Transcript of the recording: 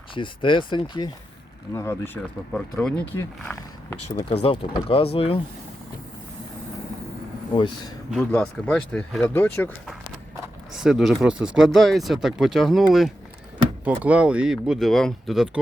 Чистесенькі. Нагадую ще раз про парктроніки. Якщо не казав, то показую. Ось, будь ласка, бачите, рядочок. Все дуже просто складається, так потягнули, поклали, і буде вам додатково.